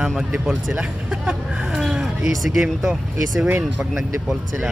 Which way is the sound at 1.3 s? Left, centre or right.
Centre.